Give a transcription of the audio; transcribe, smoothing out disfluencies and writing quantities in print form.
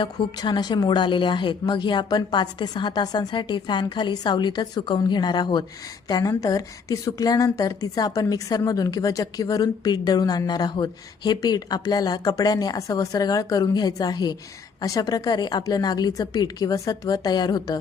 खूप छान असे मोड आलेले आहेत. मग हे आपण 5 ते 6 तासांसाठी फॅनखाली सावलीतच सुकवून घेणार आहोत. त्यानंतर ती सुकल्यानंतर तिचं आपण मिक्सरमधून किंवा चक्कीवरून पीठ दळून आणणार आहोत. हे पीठ आपल्याला कपड्याने असं वस्त्रगाळ करून घ्यायचं आहे. अशा प्रकारे आपलं नागलीचं पीठ किंवा सत्व तयार होतं.